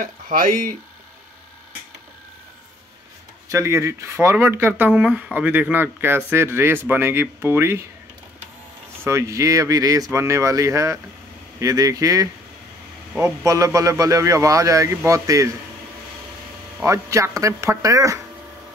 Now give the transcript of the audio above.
High. चलिए forward करता हूँ मैं, अभी देखना कैसे रेस बनेगी पूरी। सो ये अभी रेस बनने वाली है, ये देखिए। ओ बल्ले बल्ले बल्ले, अभी आवाज़ आएगी बहुत तेज़। और चकते फटे।